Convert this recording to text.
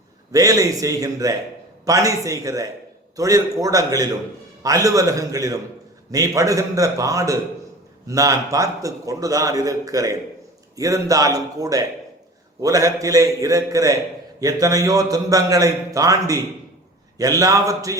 வேலை செய்கின்ற, பணி செய்கிற தொழிற்கூடங்களிலும் அலுவலகங்களிலும் நீ படுகின்ற பாடு நான் பார்த்து கொண்டுதான் இருக்கிறேன். இருந்தாலும் கூட உலகத்திலே இருக்கிற எத்தனையோ துன்பங்களை தாண்டி எல்லாவற்றையும்.